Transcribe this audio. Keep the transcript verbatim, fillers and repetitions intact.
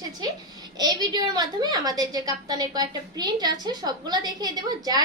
এসেছি। এই ভিডিওর মাধ্যমে আমাদের যে কাপ্তানের কয়েকটা প্রিন্ট আছে সবগুলো দেখিয়ে দেবো। যার